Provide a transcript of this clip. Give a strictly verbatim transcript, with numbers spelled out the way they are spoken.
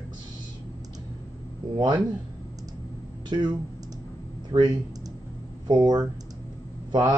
One, two, three, four, five.